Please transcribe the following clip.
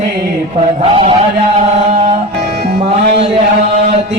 પધાર્યા. માલ્યાદિ.